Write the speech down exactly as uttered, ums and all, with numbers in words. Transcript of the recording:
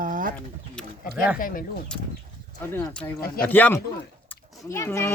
กระเทียมใช่ไหมลุง เอาเนื้อใส่ไว้ กระเทียม เทียมใส่